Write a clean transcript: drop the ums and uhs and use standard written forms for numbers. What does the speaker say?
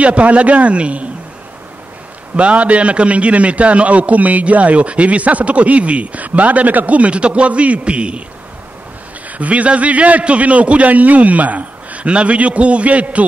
Pahala gani baada ya miaka mingine 5 au 10 ijayo? Hivi sasa tuko hivi, baada ya miaka 10 tutakuwa vipi? Vizazi vyetu vinaokuja nyuma na vijukuu vyetu.